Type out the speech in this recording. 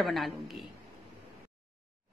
बना लूंगी।